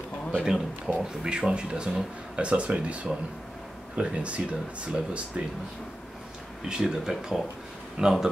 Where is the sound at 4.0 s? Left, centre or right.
Right.